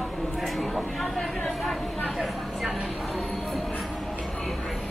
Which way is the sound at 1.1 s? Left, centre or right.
Centre.